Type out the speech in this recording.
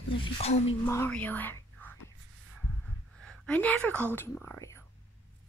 If you call me Mario every time. I never called you Mario.